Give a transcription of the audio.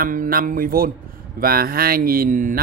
250V và 2500.